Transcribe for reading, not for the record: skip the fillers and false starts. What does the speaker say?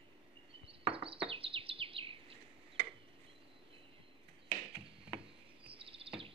(no speech)